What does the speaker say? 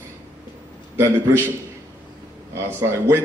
Deliberation. As I wait.